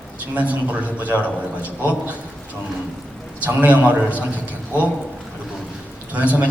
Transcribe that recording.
측면 승부를 해보자라고 해가지고 좀 장르 영화를 선택했고, 그리고 도현 선배님.